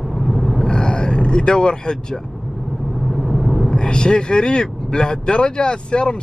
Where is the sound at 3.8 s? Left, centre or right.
Left.